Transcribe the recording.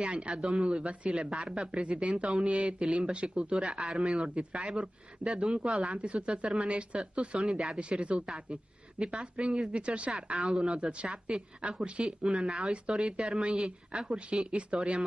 Anj a domnului Vasile Barba, prezidentul a Uniei ti Limba shi Cultura a Armãnjlor dit Freiburg, deadun cu alanti sutsãts armãneshti, tu soni deadi shi rezultati. Di 24 di Cãrshar anlu 97, ahurhi unã nauã istorii ti armãnjlji, ahurhi istoria.